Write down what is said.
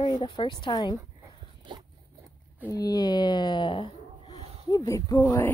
The first time. Yeah. You big boy.